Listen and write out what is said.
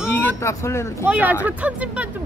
이게 딱 설레는 야, 저 천진반 좀.